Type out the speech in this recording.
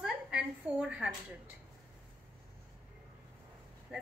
400.